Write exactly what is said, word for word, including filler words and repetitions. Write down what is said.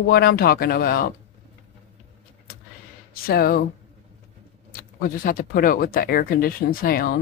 What I'm talking about. So we'll just have to put up with the air conditioned sound.